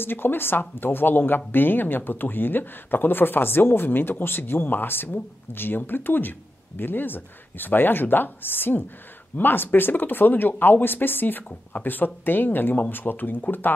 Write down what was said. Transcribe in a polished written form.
De começar. Então eu vou alongar bem a minha panturrilha para quando eu for fazer o movimento eu conseguir o máximo de amplitude. Beleza. Isso vai ajudar? Sim. Mas perceba que eu estou falando de algo específico. A pessoa tem ali uma musculatura encurtada.